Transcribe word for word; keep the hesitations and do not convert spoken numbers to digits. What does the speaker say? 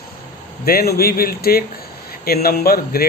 Then we will take a number greater.